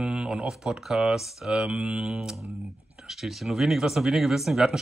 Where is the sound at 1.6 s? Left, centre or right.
Right.